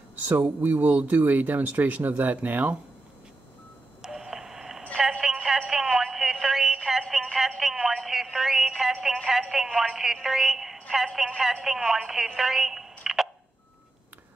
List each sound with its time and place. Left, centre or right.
0.4 s speech: right
4.0 s radio: centre
5.2 s a sound: centre
7.3 s music: centre
9.0 s telephone: centre
11.3 s a sound: centre
12.4 s telephone: centre
13.0 s tick: centre